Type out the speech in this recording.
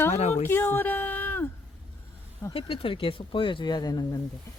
자라고 있어. 귀여워라. 햇빛을 계속 보여줘야 되는 건데.